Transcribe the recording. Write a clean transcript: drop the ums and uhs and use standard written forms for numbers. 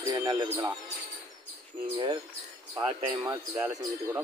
வேணாலும் இருக்கலாம். நீங்கள் பார்ட் டைமாக வேலை செஞ்சுட்டு கூட.